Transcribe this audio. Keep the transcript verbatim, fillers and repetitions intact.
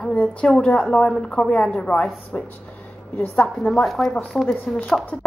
Having a Tilda lime and coriander rice, which you just zap in the microwave. I saw this in the shop today.